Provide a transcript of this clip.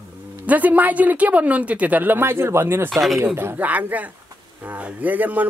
जस्तै माइजूले के भन्नुहुन्थ्यो त्यो त? ल माइजूले भनिदिनुहोस् त अब एउटा। चाहन्छ जे जे मन।